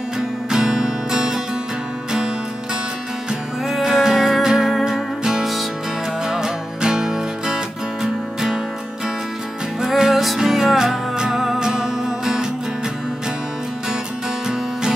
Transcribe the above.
Wears me out. Wears me out.